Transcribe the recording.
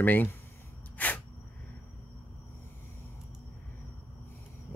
I mean?